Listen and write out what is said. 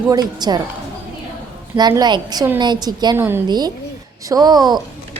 కూడా ఇచ్చారు. దాంట్లో ఎగ్స్ ఉన్నాయి, చికెన్ ఉంది. సో.